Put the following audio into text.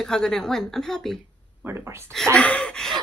Chicago didn't win. I'm happy. We're divorced. Bye.